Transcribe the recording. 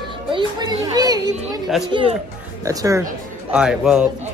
That's her. That's her. All right, well.